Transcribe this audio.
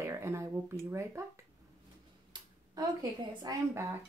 And I will be right back. Okay guys, I am back.